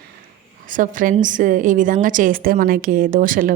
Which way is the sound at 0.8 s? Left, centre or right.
Right.